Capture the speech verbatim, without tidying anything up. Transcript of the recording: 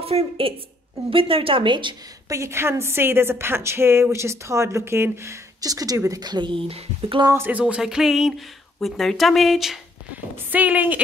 Bathroom, it's with no damage, but you can see there's a patch here which is tired looking, just could do with a clean. The glass is also clean with no damage. Ceiling